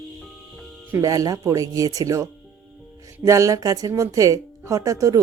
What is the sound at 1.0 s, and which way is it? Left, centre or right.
Speech, right.